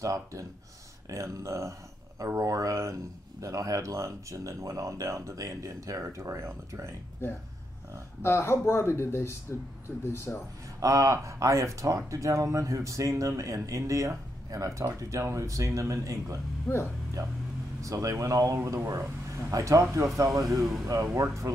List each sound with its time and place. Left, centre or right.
0.0 s speech: right
8.2 s speech: left
10.8 s speech: right
16.7 s speech: left
17.8 s speech: right